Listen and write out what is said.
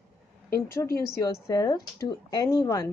Introduce yourself to anyone.